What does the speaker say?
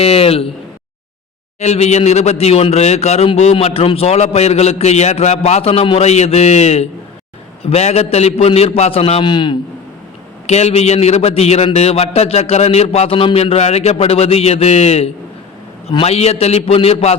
கேள்வி எண் 21. கரும்பு மற்றும் சோளப் பயிர்களுக்கு ஏற்ற பாசன முறை எது? வேகத்தெளிப்பு நீர்ப்பாசனம். கேள்வி எண் 22. வட்டச்சக்கர நீர்ப்பாசனம் என்று அழைக்கப்படுவது எது? மைய தெளிப்பு நீர்ப்பாசனம்.